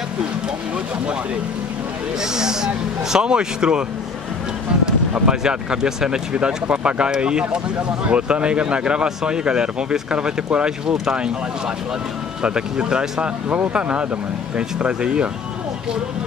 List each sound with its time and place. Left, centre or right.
2.3 s speech: centre
5.1 s speech: centre
12.4 s speech: right